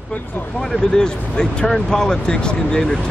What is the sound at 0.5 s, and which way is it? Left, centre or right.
Speech, centre.